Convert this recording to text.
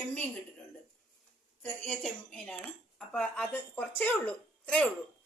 ചെമ്മീൻ കിട്ടിയിട്ടുണ്ട്. ചെറിയ ചെമ്മീനാണ്. അപ്പോൾ അത് കുറച്ചേ ഉള്ളൂ, ഇത്രയേ ഉള്ളൂ.